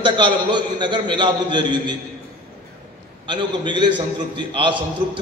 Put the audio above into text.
కాలంలో ఈ నగరం ఎలా అభివృద్ధి జరిగింది అని ఒక మిగిలే సంతృప్తి. ఆ సంతృప్తి.